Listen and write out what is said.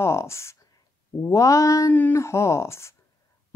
Half. One half.